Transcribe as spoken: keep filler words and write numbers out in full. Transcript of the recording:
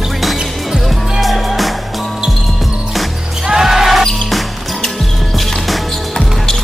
Real.